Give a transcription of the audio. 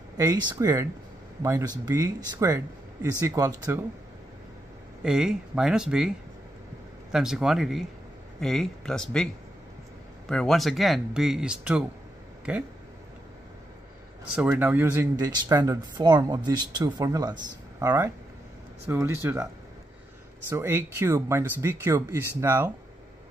A squared minus b squared is equal to a minus b times the quantity a plus b, where once again b is 2. Okay? So we're now using the expanded form of these two formulas. Alright? So let's do that. So a cubed minus b cubed is now